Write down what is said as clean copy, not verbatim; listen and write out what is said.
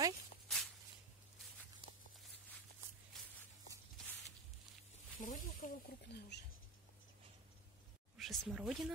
Смородинка вон крупная уже. Уже смородина.